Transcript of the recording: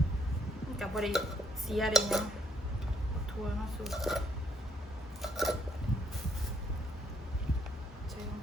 มันก็บ่ได้เสียได้หยัง บักถั่วเนาะสู ใส่ลง